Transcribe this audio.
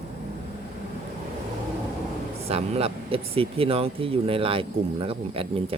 สำหรับ FC พี่น้องที่อยู่ในไลน์กลุ่มนะครับผมแอดมินจะ